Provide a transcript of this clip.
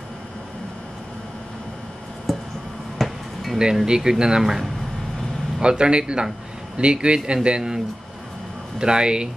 And then liquid na naman. Alternate lang. Liquid and then dry.